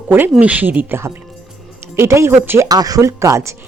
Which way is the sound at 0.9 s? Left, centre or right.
Right.